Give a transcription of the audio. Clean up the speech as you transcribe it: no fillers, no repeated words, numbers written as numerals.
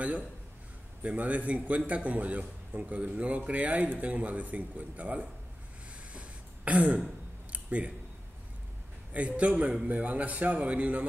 Mayor de más de 50 como yo. Aunque no lo creáis, yo tengo más de 50, ¿vale? Mira, esto me van a echar, va a venir una